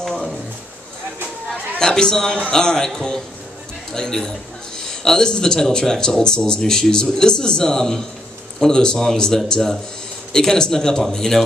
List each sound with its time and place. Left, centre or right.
1.8 s speech: left
3.9 s a man's voice: centre